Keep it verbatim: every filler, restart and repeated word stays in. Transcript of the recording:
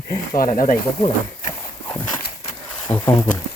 ตอนนั้นเอาได้บ่พูดหรอ เอาฟังพุ่น